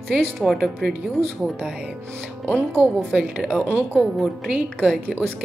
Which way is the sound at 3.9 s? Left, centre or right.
Centre.